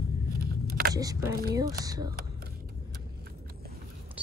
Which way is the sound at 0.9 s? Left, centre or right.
Centre.